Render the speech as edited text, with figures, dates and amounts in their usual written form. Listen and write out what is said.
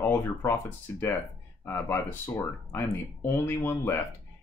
All of your prophets to death by the sword. I am the only one left,